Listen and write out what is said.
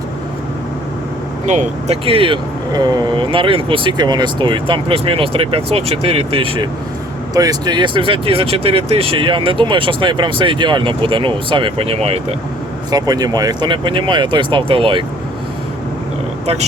Ну, такі на ринку скільки вони стоять? Там плюс-мінус 3500, 4 тисячі. Тобто, якщо взяти її за 4 тисячі, я не думаю, що з нею прям все ідеально буде. Ну, самі розумієте. Хто розуміє. Хто не розуміє, той ставте лайк. Так.